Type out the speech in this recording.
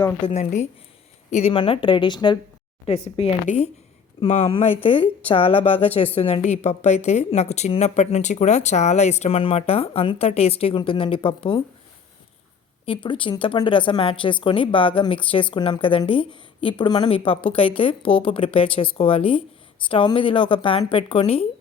ఉంటుందండి. ఇది మన ట్రెడిషనల్ రెసిపీ అండి. మా అమ్మ అయితే చాలా బాగా చేస్తుందండి ఈ పప్పు అయితే. నాకు చిన్నప్పటి నుంచి కూడా చాలా ఇష్టం అన్నమాట. అంత టేస్టీగా ఉంటుందండి పప్పు. ఇప్పుడు చింతపండు రసం యాడ్ చేసుకొని బాగా మిక్స్ చేసుకున్నాం కదండి. ఇప్పుడు మనం ఈ పప్పుకైతే పోపు ప్రిపేర్ చేసుకోవాలి. స్టవ్ మీద ఇలా ఒక ప్యాన్ పెట్టుకొని.